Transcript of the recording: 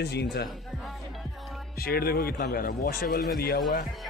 Jeans है, shade देखो कितना प्यारा, वॉशेबल में दिया हुआ है।